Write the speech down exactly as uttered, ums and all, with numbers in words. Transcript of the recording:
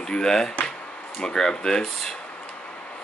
Do that. I'm gonna grab this.